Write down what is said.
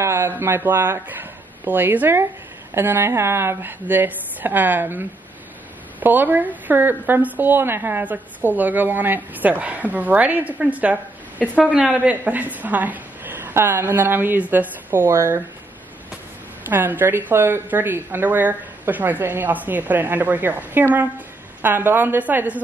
I have my black blazer, and then I have this pullover from school, and it has like the school logo on it. So a variety of different stuff. It's poking out a bit, but it's fine. And then I would use this for dirty clothes, dirty underwear, which reminds me, I also need to put in underwear here off camera. But on this side, this is